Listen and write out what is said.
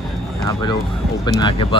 यहाँ पे लोग ओपन में आके।